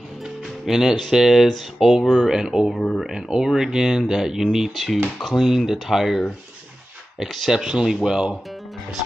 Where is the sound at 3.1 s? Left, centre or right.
Centre.